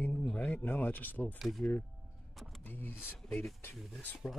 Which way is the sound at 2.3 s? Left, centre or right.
Centre.